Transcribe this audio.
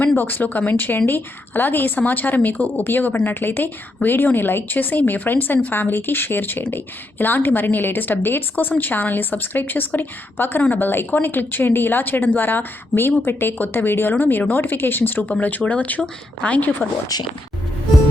Comment బాక్స్లో comment చేయండి. అలాగే ఈ సమాచారం మీకు ఉపయోగపడినట్లయితే వీడియోని లైక్ చేసి మీ ఫ్రెండ్స్ అండ్ ఫ్యామిలీకి షేర్ చేయండి. ఇలాంటి మరిన్ని లేటెస్ట్ అప్డేట్స్ కోసం ఛానల్ని సబ్స్క్రైబ్ చేసుకొని పక్కన ఉన్న బెల్ ఐకాన్ని క్లిక్ చేయండి. ఇలా చేయడం ద్వారా మేము పెట్టే కొత్త వీడియోలను మీరు నోటిఫికేషన్స్ రూపంలో చూడవచ్చు. Thank you for watching.